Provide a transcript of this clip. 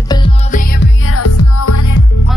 Then you bring it up slow and it.